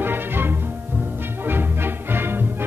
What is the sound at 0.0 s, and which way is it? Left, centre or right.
Music, right.